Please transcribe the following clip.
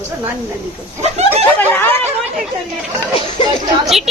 નાની નાની કરશો. મોટી કરીએ.